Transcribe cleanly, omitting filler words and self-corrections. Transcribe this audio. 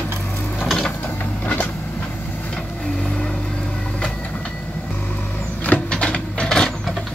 (no speech)